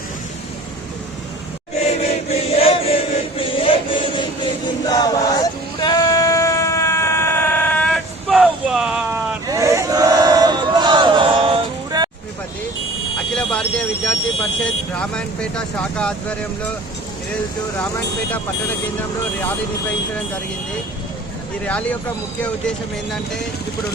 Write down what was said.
లక్ష్మీపతి అఖిల భారతీయ విద్యార్థి పరిషత్ రామాయంపేట శాఖ ఆధ్వర్యంలో ఈరోజు రామాయంపేట పట్టణ కేంద్రంలో ర్యాలీ నిర్వహించడం జరిగింది. ఈ ర్యాలీ యొక్క ముఖ్య ఉద్దేశం ఏంటంటే, ఇప్పుడు.